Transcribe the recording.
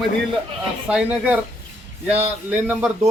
मधील साईनगर या lane number 2.